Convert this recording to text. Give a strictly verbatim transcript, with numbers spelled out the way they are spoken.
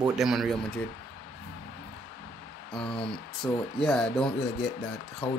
Both them and Real Madrid. Um, so yeah, I don't really get that. How